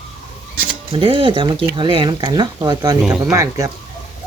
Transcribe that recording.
มาเด้อจะมากินข้าวแลงนำกันเนาะเพราะว่าตอนนี้ก็ประมาณเกือบ